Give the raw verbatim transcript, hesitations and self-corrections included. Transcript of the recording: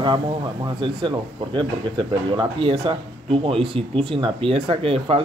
Hagamos, vamos a hacérselo. ¿Por qué? Porque se perdió la pieza. Tú, y si tú sin la pieza que falta.